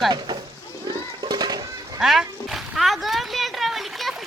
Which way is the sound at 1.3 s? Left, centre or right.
Right.